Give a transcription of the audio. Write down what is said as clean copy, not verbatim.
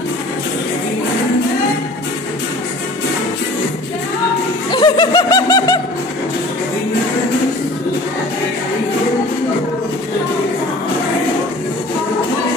(no speech)